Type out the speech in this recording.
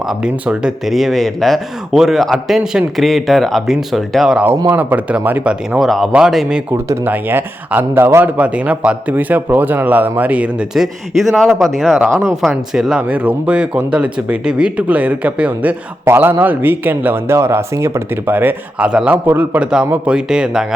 அப்படின்னு சொல்லிட்டு தெரியவே இல்லை. ஒரு அட்டென்ஷன் கிரியேட்டர் அப்படின்னு சொல்லிட்டு அவர் அவமானப்படுத்துகிற மாதிரி பார்த்தீங்கன்னா ஒரு அவார்டையுமே கொடுத்துருந்தாங்க. அந்த அவார்டு பார்த்தீங்கன்னா 10 பைசா பிரோஜனம் இல்லாத மாதிரி இருந்துச்சு. இதனால பார்த்தீங்கன்னா ராணுவ ஃபேன்ஸ் எல்லாமே ரொம்பவே கொந்தளிச்சு போயிட்டு வீட்டுக்குள்ளே இருக்கப்பே வந்து பல நாள் வீக்கெண்டில் வந்து அவர் அசிங்கப்படுத்தியிருப்பார். அதெல்லாம் பொருள்படுத்தாமல் போயிட்டே இருந்தாங்க.